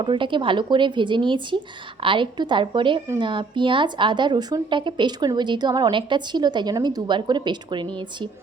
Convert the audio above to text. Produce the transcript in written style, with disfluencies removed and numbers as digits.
পটলটাকে ভালো করে ভেজে নিয়েছি। আর একটু তারপরে পেঁয়াজ, আদা, রসুনটাকে পেস্ট করে নেবো। যেহেতু আমার অনেকটা ছিল তাই জন্য আমি দুবার করে পেস্ট করে নিয়েছি।